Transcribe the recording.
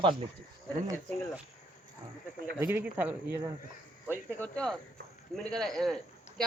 পাতলেছি। দেখি দেখি ইয়ে। ওই দিক থেকে তো।